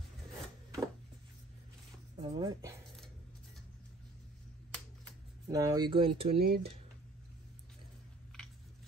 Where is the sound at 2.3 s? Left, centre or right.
Centre.